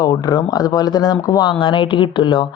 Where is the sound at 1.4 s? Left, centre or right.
Left.